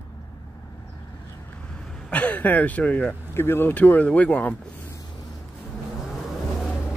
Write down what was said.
I'll show you, give you a little tour of the wigwam.